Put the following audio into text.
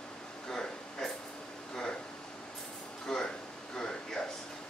Good. Hey. Good. Good. Good. Yes.